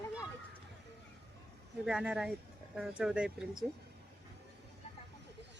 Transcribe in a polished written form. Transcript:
हे बॅनर आहेत 14 एप्रिलचे.